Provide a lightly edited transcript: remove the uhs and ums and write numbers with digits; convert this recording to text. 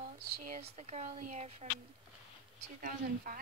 She is the Girl of the Year from 2005.